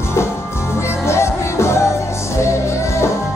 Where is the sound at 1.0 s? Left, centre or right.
Left.